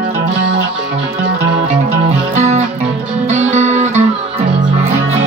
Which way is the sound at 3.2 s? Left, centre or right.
Right.